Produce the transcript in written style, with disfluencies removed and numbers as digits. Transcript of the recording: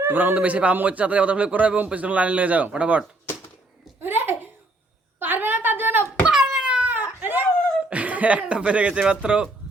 তোমরা কিন্তু বেশি পাম করছো, তাড়াতাড়ি বোতল ফ্লিপ করো এবং পেছনে লাইন লেগে যাও ফটাফট। আরে পারবে না, তার জন্য পারবে না। আরে একটা পেরে গেছে মাত্র।